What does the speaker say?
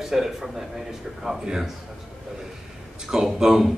Said it from that manuscript copy. Yeah. That's what that is. It's called Bone.